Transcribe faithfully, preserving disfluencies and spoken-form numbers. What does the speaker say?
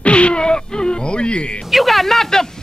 Oh yeah. You got knocked the